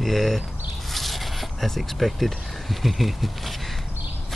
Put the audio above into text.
Yeah, as expected.